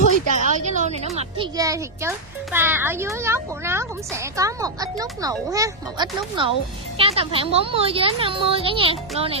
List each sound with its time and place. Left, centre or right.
0.3 s a woman's voice: centre